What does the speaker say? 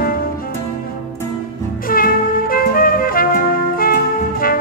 (no speech)